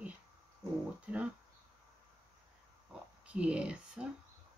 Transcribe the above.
Outra, ó, aqui essa.